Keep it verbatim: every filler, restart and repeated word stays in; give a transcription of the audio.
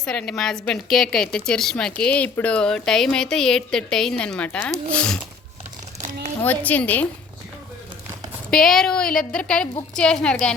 సరే మా husband cake అయితే చరిష్మాకి. ఇప్పుడు టైం అయితే ఎయిట్ థర్టీ అయిందనమాట. వచ్చింది. పేరు వీళ్ళిద్దరు కలిపి బుక్ చేసినారు కానీ.